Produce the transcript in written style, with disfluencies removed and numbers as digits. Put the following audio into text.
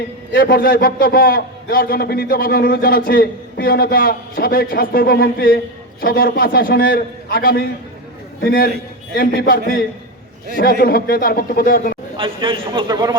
এ পর্যায়ে বক্তব্য দেওয়ার জন্য বিনীতভাবে অনুরোধ জানাচ্ছি প্রিয় নেতা, সাবেক স্বাস্থ্য উপমন্ত্রী, সদর ৫ আসনের আগামী দিনের এমপি প্রার্থী সিরাজুল হককে তার বক্তব্য দেওয়ার জন্য। আজকে এই সমস্ত।